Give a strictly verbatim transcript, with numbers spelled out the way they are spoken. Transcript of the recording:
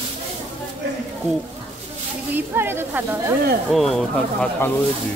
고. 이거 이파리도 다 넣어요? 어, 다, 다, 다 넣어야지.